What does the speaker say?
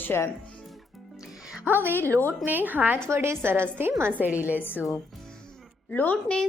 છે. હવે લોટને હાથ વડે સરસથી મસેડી લેશું. લોટને.